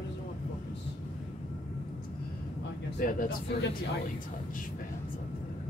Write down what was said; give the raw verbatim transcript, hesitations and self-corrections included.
Doesn't want focus. I guess. I Yeah, that's for think get the IntelliTouch fans up there.